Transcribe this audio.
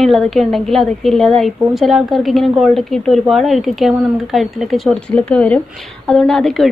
ഉള്ളതൊക്കെ ഉണ്ടെങ്കിൽ അതൊക്കെ ഇല്ലാതായി പോകും. ചില ആൾക്കാർക്ക് ഇങ്ങനെ ഗോൾഡൊക്കെ ഇട്ട് ഒരുപാട് അഴുക്കൊക്കെ ആകുമ്പോൾ നമുക്ക് കഴുത്തിലൊക്കെ ചൊറിച്ചിലൊക്കെ വരും. അതുകൊണ്ട് അതൊക്കെ.